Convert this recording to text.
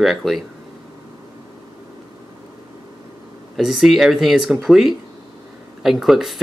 Correctly. As you see, everything is complete. I can click